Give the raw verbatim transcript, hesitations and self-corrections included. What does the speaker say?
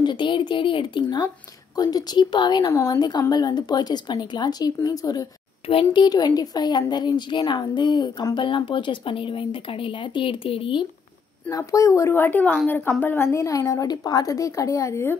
கொஞ்சம் தேடி தேடி எடுத்திங்கன்னா கொஞ்சம் சீப்பாகவே நம்ம வந்து கம்பல் வந்து பர்ச்சேஸ் பண்ணிக்கலாம். சீப் மீன்ஸ் ஒரு twenty twenty five அந்த ரேஞ்சிலே நான் வந்து கம்பல்லாம் பர்ச்சேஸ் பண்ணிவிடுவேன் இந்த கடையில் தேடி தேடி. நான் போய் ஒரு வாட்டி வாங்குகிற கம்பல் வந்து நான் இன்னொரு வாட்டி பார்த்ததே கிடையாது.